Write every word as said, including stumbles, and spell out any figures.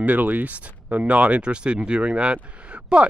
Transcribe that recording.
Middle East. I'm not interested in doing that. But